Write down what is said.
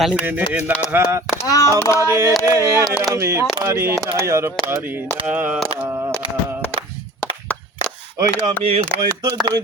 চেনে না আমারে রে, আমি পারি না আর পারি না। ওই আমি হয়তো দুই।